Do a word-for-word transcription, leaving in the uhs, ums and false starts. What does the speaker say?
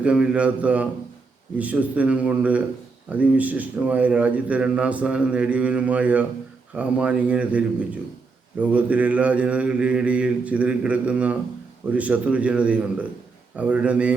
ഇല്ലാത്ത വിശ്വസ്തനും കൊണ്ട് അതിവിശിഷ്ടമായ രാജ്യത്തെ രണ്ടാം സ്ഥാനം നേടിയവനുമായ ഹാമാൻ ഇങ്ങനെ ധരിപ്പിച്ചു: ലോകത്തിലെ എല്ലാ ജനതകളുടെയും ഇടയിൽ ചിതറിക്കിടക്കുന്ന ഒരു ശത്രു ജനതയുണ്ട്. അവരുടെ.